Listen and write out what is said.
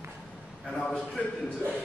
And I was tricked into it.